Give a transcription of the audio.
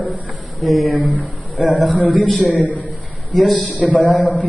אנחנו יודעים שיש בעיה עם.